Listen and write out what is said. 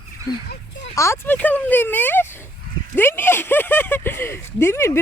At bakalım Demir. Demir. Demir.